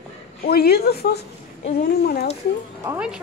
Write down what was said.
Were you the first? Is anyone else here? I.